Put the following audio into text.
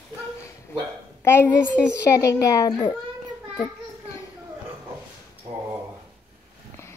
What? Guys, this is shutting down the Oh.